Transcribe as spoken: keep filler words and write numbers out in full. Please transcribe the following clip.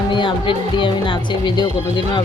আমি আপডেট দিয়ে আমি নাচের ভিডিও কোনোদিনও।